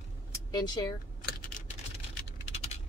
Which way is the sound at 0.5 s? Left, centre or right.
Centre.